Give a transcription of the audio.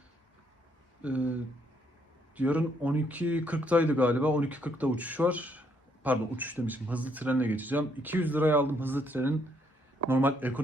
Yarın 12.40'taydı galiba. 12.40'da uçuş var. Pardon, uçuş demişim. Hızlı trenle geçeceğim. 200 liraya aldım hızlı trenin. Normal.